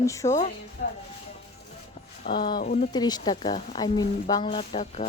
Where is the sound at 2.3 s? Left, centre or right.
Centre.